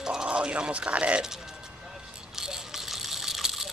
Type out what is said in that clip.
Oh, you almost got it.